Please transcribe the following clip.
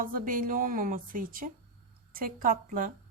Fazla belli olmaması için tek katlı.